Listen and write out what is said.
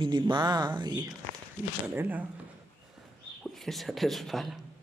Minimay y Canela. Uy, que se resbala.